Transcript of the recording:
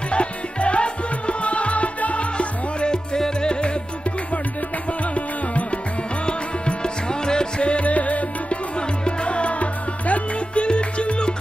सारे तेरे दुख वंडना, सारे तेरे दुख वंडना, तैनू दिल च।